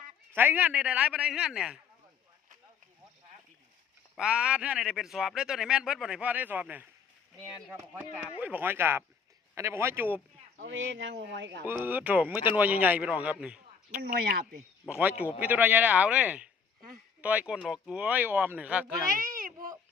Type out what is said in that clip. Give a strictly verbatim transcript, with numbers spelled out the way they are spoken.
ใส่เงื่อนนี่ได้หลายปานใดเงื่อนเนี่ย ปลาเงื่อนนี่ได้เป็นสอบเลยตัวนี้แม่นเบิดบ่นี่พ่อได้สอบเนี่ย แม่นครับบักหอยกาบ อุ้ยบักหอยกาบ อันนี้บักหอยจูบ เอาเวนยังบ่หอยกับ ปื๊ดโถมีแต่หน่วยใหญ่ๆพี่น้องครับนี่ มันบ่หยาบดิ บักหอยจูบมีแต่หน่วยใหญ่ได้เอาเลย ต่อยก้นออกตัวไอ้ออมนี่ครับ บ่ได้บ่